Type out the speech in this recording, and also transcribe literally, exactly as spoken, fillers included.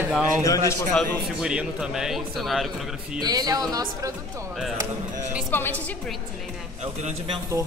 Grande responsável pelo figurino também, cenário, coreografia. Ele é o nosso produtor. É. Principalmente de Britney, né? É o grande mentor.